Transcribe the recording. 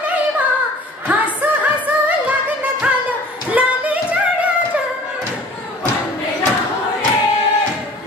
हाँसो हाँसो लाग्न थाल्यो लाली चढ्यो।